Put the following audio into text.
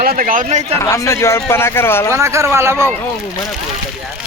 तर गाव नाही. आमना जीवावर पनाकर वाला. पनाकर वाला भाऊ.